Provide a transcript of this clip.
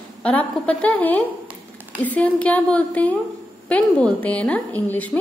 और आपको पता है इसे हम क्या बोलते हैं? पेन बोलते हैं ना इंग्लिश में।